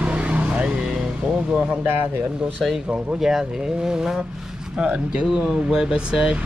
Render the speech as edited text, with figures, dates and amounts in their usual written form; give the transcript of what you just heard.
Tại vì của Honda thì in Gosi, còn của Gia thì nó in chữ VBC.